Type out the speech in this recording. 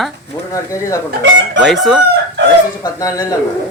3.5 KG దాకా ఉంటుంది. వయసు? వయసు వచ్చి 14 నెలలు అన్న.